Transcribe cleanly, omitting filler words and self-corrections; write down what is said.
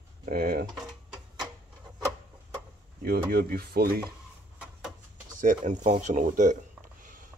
And you'll be fully set and functional with that.